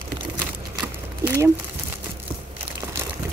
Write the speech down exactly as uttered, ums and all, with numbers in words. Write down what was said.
И